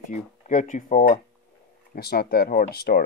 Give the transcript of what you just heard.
If you go too far, it's not that hard to start.